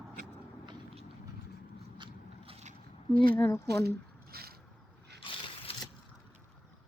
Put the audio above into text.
นี่นะทุกคน